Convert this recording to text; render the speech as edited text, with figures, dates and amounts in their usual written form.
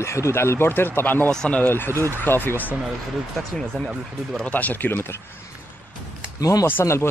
الحدود على ال border. طبعا ما وصلنا للحدود، خافي وصلنا للحدود تاكسي ونزلنا قبل الحدود ب 14 كيلومتر. المهم وصلنا.